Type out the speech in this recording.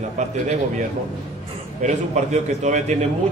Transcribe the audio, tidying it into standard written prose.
La parte de gobierno, pero es un partido que todavía tiene mucho.